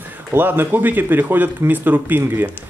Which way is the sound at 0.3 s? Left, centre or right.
Right.